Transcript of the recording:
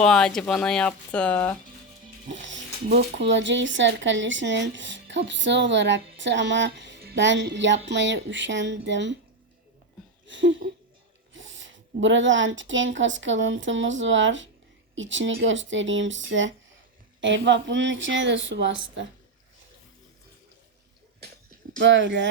Ağacı bana yaptı. Bu Kulacahisar Kalesi'nin kapısı olaraktı ama ben yapmaya üşendim. Burada antik enkaz kalıntımız var. İçini göstereyim size. Eyvah, bunun içine de su bastı. Böyle.